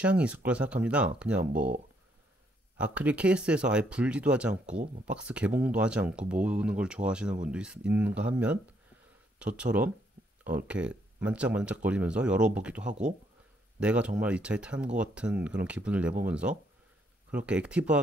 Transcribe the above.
취향이 있을 거라 생각합니다. 그냥 뭐 아크릴 케이스에서 아예 분리도 하지 않고 박스 개봉도 하지 않고 모으는 걸 좋아하시는 분도 있는가 하면, 저처럼 이렇게 만짝만짝거리면서 열어보기도 하고 내가 정말 이 차에 탄 것 같은 그런 기분을 내보면서 그렇게 액티브하게.